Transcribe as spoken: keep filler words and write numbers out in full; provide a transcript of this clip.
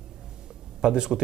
Pa diskutim.